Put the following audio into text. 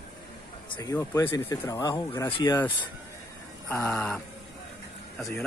Seguimos pues en este trabajo gracias a la señora.